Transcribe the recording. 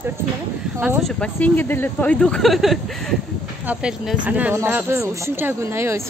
Азыр уже бассейнге деле тойдук. Отелдин өзүндө эле 16 Анан дагы ушунча күн аябай.